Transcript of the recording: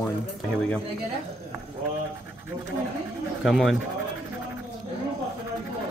Here we go. Come on.